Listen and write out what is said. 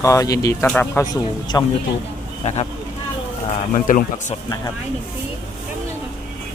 ก็ยินดีต้อนรับเข้าสู่ช่อง YouTube นะครับ เมืองตะลุงผักสดนะครับ ไม้หนึ่งปีแป๊บนึงค่ะ